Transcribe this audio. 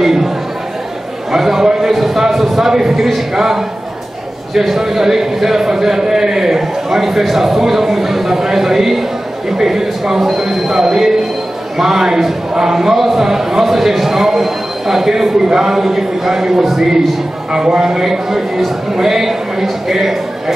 Mas agora eles só sabem criticar gestões ali que quiseram fazer até manifestações alguns anos atrás aí, impedindo os carros de transitar ali, mas a nossa gestão está tendo cuidado de cuidar de vocês. Agora não é como eu disse, não é como a gente quer, é.